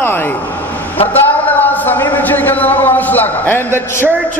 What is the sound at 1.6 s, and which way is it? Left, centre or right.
A man's voice, left.